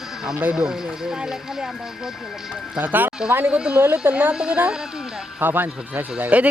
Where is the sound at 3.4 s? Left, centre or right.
Right.